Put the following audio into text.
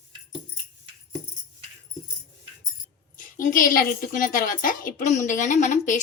ఇంకా ఇలా రుద్దుకున్న తర్వాత ఇప్పుడు ముందుగానే మనం పేస్ట్